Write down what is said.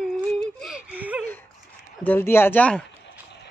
जल्दी आजा।